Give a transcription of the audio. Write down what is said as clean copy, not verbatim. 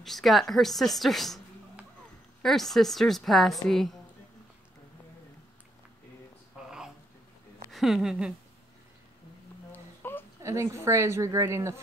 She's got her sister's passy. I think Freya's regretting the